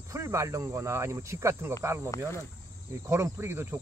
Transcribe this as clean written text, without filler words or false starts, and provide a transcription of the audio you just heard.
풀 마른 거나 아니면 짚 같은 거 깔아놓으면은 이 거름 뿌리기도 좋고.